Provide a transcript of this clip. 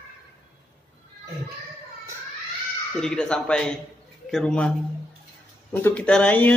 Jadi kita sampai ke rumah untuk kita raya.